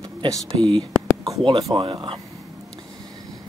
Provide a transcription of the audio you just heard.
SP qualifier.